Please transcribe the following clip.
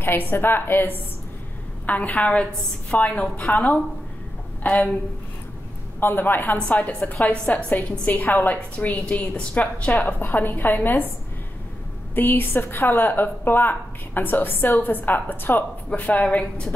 Okay, so that is Angharad's final panel. On the right-hand side, it's a close-up, so you can see how like 3D the structure of the honeycomb is. The use of colour of black and sort of silvers at the top, referring to the